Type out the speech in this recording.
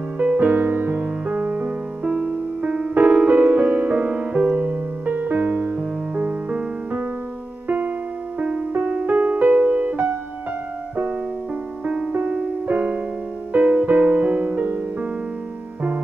(no speech)